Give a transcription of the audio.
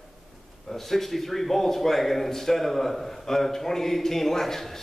a 63 Volkswagen instead of a 2018 Lexus.